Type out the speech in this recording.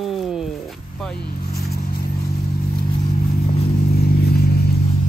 ไป